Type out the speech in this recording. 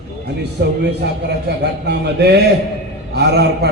आणि 26/11च्या घटनामध्ये RR.